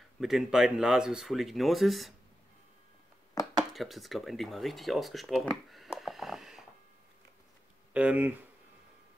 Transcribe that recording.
Mit den beiden Lasius fuliginosus. Ich habe es jetzt, glaube ich, endlich mal richtig ausgesprochen.